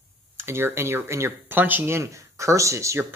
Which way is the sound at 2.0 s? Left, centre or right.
Right.